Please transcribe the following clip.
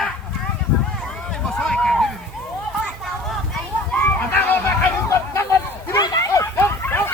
บ่ซอยกันได้ไหม นั่งลงมาใครถึงก่อนนั่งก่อนที่หนึ่งเอ้า